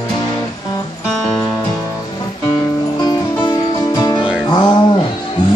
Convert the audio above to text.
Ah.